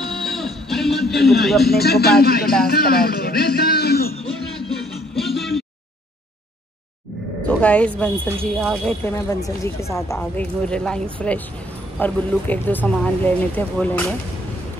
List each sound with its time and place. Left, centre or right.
0.0 s music: centre
1.7 s speech: left
4.6 s music: centre
7.4 s roaring cats: centre
8.5 s speech: centre
8.8 s speech: centre